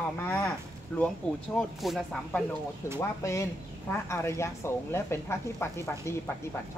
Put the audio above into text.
ต่อมาหลวงปู่โชติคุณสัมปันโนถือว่าเป็นพระอริยสงฆ์และเป็นพระที่ปฏิบัติดีปฏิบัติช